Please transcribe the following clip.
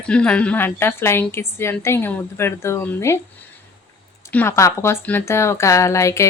అనమాట. Flying kiss అంటే ఇంకా ముద్దు పెడుతూ ఉంది. మా పాప కోసం అయితే ఒక లైక్.